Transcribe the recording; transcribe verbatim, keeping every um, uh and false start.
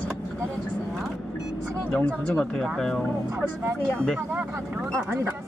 영수증 어떻게 할까요? 주세요. 네. 아, 아니다.